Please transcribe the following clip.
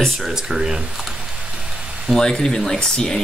Sure it's Korean. Well, I could even like see any.